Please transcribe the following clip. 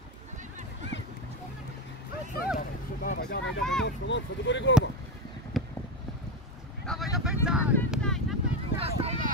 Dawaj, dawaj, dawaj, mocno, mocno, do góry głowa. Dawaj, napędzaj!